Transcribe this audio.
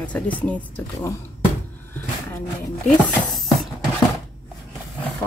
So this needs to go, and then this.